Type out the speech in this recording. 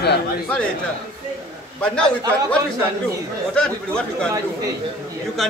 Baleeta. But now what we can do, alternatively what we can do, you can